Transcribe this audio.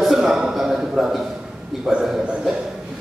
Senang karena itu berarti ibadahnya pendek.